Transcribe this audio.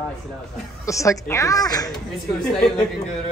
It's like, ah! It's gonna stay looking good.